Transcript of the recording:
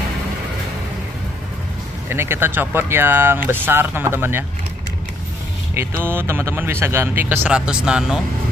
Ini kita copot yang besar teman-teman ya. Itu teman-teman bisa ganti ke 100 nano.